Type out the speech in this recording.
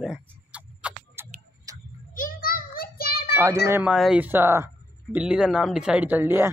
आज मैं माया ईसा बिल्ली का नाम डिसाइड कर लिया।